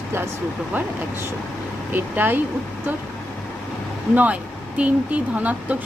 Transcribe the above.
Plus root over 100। এটাই উত্তর। 9, তিনটি ধনাত্মক।